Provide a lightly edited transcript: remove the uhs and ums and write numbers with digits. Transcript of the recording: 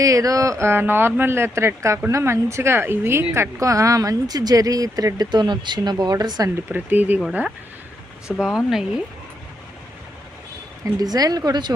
ఏదో normal thread కాకుండా మంచిగా ఇవి కట్టుకో మంచి జరీ థ్రెడ్తో వచ్చిన బార్డర్స్ అండి ప్రతిదీ కూడా. సో బాగున్నాయి. అండ్ డిజైన్లు కూడా.